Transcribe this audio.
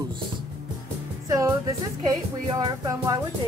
So this is Kate. We are from Wildwood.